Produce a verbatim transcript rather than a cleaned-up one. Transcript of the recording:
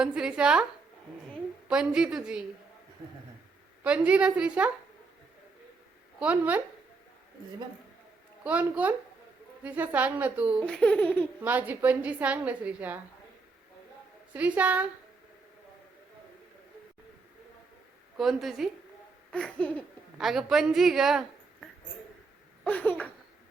कोण श्रीषा? पणजी तुझी पणजी ना श्रीषा? कोण म्हण? कोण कोण श्रीषा, सांग ना तू माझी पणजी, सांग ना श्रीषा. श्रीषा, कोण तुझी? अगं पणजी ग.